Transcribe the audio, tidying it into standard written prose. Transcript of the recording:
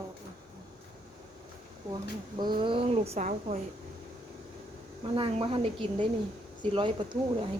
ครัวเบิ้งลูกสาวข่อย มานั่งมาทันได้กินได้นี่สิร้อยปลาทูเลยให้